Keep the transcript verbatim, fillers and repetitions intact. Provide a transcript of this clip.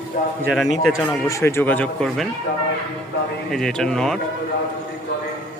যারা নিতে চান অবশ্যই যোগাযোগ করবেন। এই যে এটা নর।